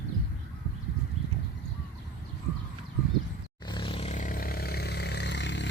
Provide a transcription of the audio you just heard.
(no speech)